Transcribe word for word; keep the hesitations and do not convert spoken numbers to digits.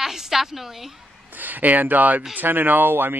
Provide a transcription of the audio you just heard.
Yes, definitely. And uh, ten and oh, I mean.